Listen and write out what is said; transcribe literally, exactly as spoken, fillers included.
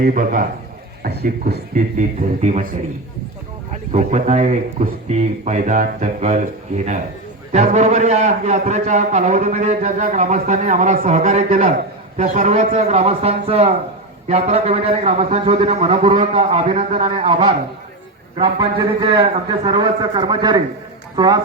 बघा, अशी कुस्तीतली धरती मंडळी. सोपं नाही कुस्ती मैदान दंगल घेणं. त्याचबरोबर या यात्रेच्या कालावधीमध्ये ज्या ज्या ग्रामस्थांनी आम्हाला सहकार्य केलं, त्या सर्वच ग्रामस्थांचं यात्रा कमिटी आणि ग्रामस्थांच्या वतीने मनपूर्वक अभिनंदन आणि आभार. ग्रामपंचायतीचे आमचे सर्वच कर्मचारी सुहास.